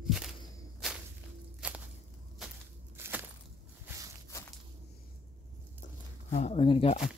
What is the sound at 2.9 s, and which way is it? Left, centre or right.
Walk, centre.